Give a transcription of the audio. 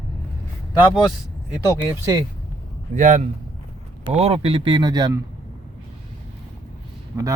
Tapos ito KFC. Diyan. Puro Pilipino diyan.